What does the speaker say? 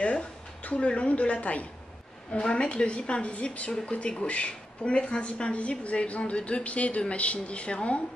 Tout le long de la taille. On va mettre le zip invisible sur le côté gauche. Pour mettre un zip invisible, vous avez besoin de deux pieds de machine différents.